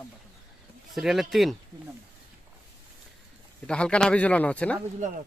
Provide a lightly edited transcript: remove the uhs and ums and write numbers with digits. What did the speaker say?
সিরিয়ালের 3। এটা হালকা নাভি ঝোলানো আছে না?